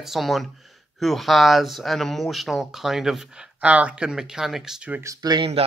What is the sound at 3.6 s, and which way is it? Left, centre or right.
Speech, right.